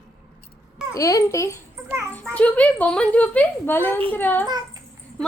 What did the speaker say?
ఏంటి చూపి, బొమ్మను చూపి, భలే ఉందిరా.